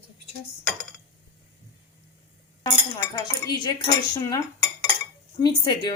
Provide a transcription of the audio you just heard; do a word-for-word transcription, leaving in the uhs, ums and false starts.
Yapacağız. Daha sonra arkadaşlar iyice karışımla mix ediyoruz.